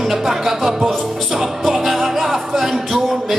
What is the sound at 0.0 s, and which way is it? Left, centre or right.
Music, centre.